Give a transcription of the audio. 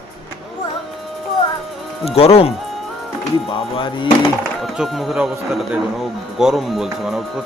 গরম, বাবারি, ওর চোখ মুখের অবস্থাটা দেখুন, ও গরম বলছে, মানে ও।